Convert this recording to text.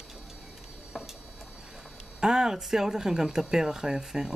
רציתי להראות לכם גם את הפרח היפה.